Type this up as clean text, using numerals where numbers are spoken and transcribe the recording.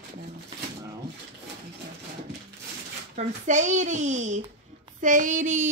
No. No. I'm so sorry. From Sadie. Sadie.